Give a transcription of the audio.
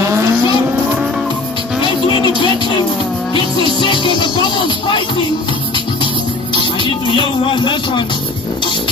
Gets a jump. K20 battling, gets a second, the bubbles fighting. I need to hear who won this one.